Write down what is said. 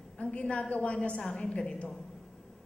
Ang ginagawa niya sa akin ganito.